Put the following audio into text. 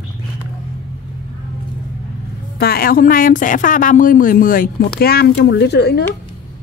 Và hôm nay em sẽ pha 30 10 10, 1 gam cho 1,5 lít nước.